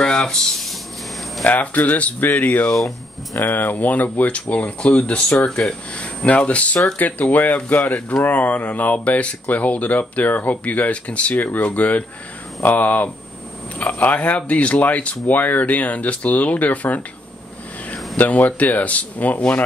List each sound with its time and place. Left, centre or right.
0.0 s a sound: centre
1.5 s speech: left
6.2 s speech: left
18.1 s speech: left